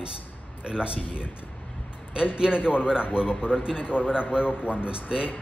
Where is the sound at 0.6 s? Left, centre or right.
Right.